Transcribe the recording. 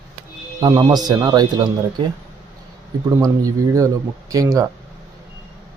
నమస్తే నా రైతులందరికీ. ఇప్పుడు మనం ఈ వీడియోలో ముఖ్యంగా